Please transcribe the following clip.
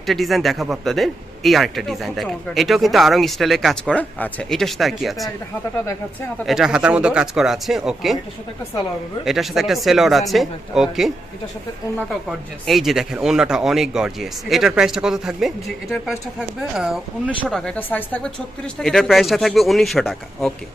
একটা ডিজাইন দেখাবো আপনাদের, এই আরেকটা ডিজাইন দেখেন, এটাও কিন্তু আড়ং স্টাইলে কাজ করা। আচ্ছা, এটার সাথে আর কি আছে? এটা হাতাটা দেখাচ্ছে, হাতাটা এটা হাতার মধ্যে কাজ করা আছে। ওকে, এটার সাথে একটা সালোয়ার হবে। এটার সাথে একটা সেলোয়ার আছে। ওকে, এটার সাথে ওড়নাটাও গর্জিয়াস। এই যে দেখেন ওড়নাটা অনেক গর্জিয়াস। এটার প্রাইসটা কত থাকবে? জি, এটার প্রাইসটা থাকবে 1900 টাকা। এটা সাইজ থাকবে 36 থেকে এটার প্রাইসটা থাকবে 1900 টাকা। ওকে।